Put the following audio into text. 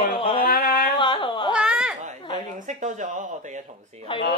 好玩啊！好玩好玩。好玩。係又認識多咗我哋嘅同事。係咯。